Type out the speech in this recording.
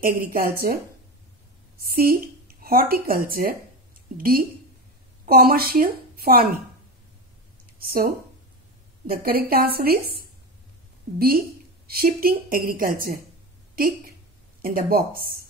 Agriculture, C. Horticulture, D. Commercial farming. So, the correct answer is B. Shifting agriculture. Tick in the box.